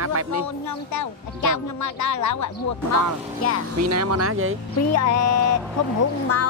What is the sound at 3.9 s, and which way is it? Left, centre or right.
Speech, right.